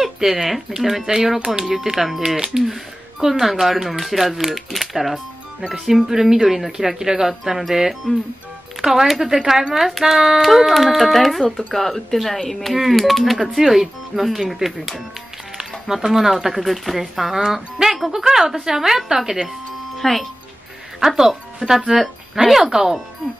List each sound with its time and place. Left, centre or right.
0.0 s speech: centre
20.0 s speech: centre